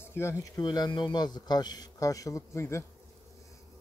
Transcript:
Eskiden hiç küvelenme olmazdı. Karşılıklıydı.